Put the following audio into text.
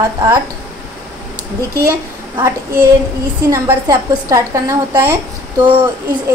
8। देखिए 8 ये इसी नंबर से आपको स्टार्ट करना होता है। तो इस।